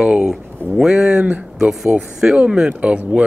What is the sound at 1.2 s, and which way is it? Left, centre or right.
Speech, right.